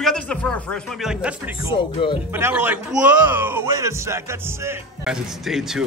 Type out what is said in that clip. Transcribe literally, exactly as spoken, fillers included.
We got this for our first one, be like, that's pretty cool. So good. But now we're like, whoa, wait a sec, that's sick. Guys, it's day two.